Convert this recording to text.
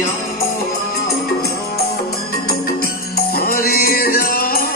হারিয়ে।